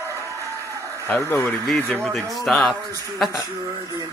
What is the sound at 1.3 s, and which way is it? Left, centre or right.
Speech, left.